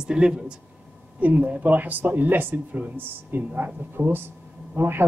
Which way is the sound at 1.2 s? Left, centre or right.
Right.